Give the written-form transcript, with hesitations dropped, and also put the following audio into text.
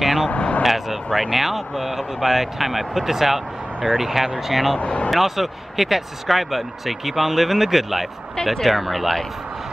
Channel as of right now, but hopefully by the time I put this out, they already have their channel. And also hit that subscribe button so you keep on living the good life, the Durmer life.